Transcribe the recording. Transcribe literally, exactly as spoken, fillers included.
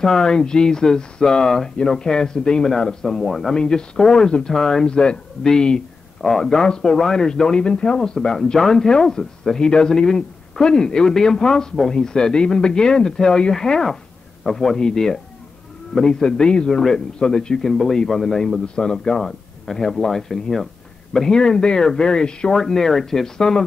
Time Jesus, uh, you know, cast a demon out of someone. I mean, just scores of times that the uh, gospel writers don't even tell us about. And John tells us that he doesn't even, couldn't, it would be impossible, he said, to even begin to tell you half of what he did. But he said, these are written so that you can believe on the name of the Son of God and have life in him. But here and there, various short narratives, some of